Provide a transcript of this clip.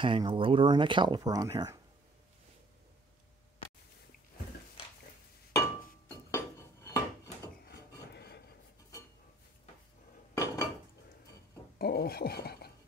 Hang a rotor and a caliper on here. Oh.